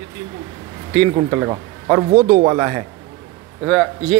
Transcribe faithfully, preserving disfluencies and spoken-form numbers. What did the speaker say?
तीन कुंटल का, और वो दो वाला है। ये।